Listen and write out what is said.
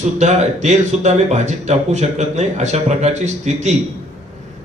सुद्धा तेल सुद्धा आम्ही भाजीत टाकू शकत नाही अशा प्रकारची स्थिती.